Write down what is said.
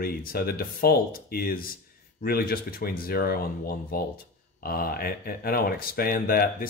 Read. So the default is really just between 0 and 1 volt. And I want to expand that.